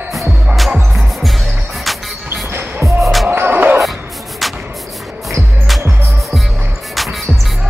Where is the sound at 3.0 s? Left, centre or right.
Centre.